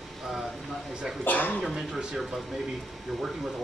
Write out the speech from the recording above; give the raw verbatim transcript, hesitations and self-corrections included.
Uh, not exactly finding your mentors here, but maybe you're working with a